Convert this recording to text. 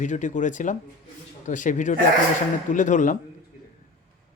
ভিডিওটি করেছিলাম, তো সেই ভিডিওটি আপনাদের সামনে তুলে ধরলাম।